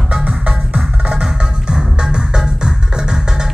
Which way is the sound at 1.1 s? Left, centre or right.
Centre.